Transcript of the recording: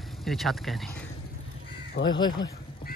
ایندی چھت کائنی۔ ہوئے ہوئے ہوئے۔